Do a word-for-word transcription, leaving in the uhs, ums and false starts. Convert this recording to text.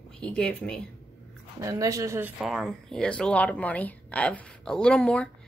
He gave me. And then this is his farm. He has a lot of money. I have a little more.